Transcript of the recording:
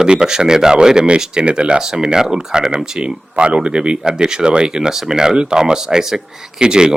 പ്രതിപക്ഷ നേതാവ് രമേശ് ചെന്നിത്തല സെമിനാർ ഉദ്ഘാടനം ചെയ്യും. പാലോട് രവി അധ്യക്ഷത വഹിക്കുന്ന സെമിനാറിൽ തോമസ് ഐസക്, കെ.